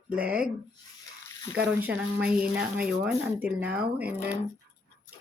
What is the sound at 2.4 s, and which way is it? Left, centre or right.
Speech, centre.